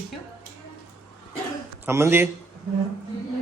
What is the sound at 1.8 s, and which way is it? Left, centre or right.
Speech, centre.